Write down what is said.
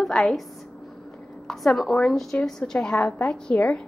Of ice, some orange juice, which I have back here.